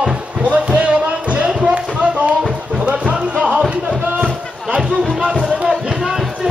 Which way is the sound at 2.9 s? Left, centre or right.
Right.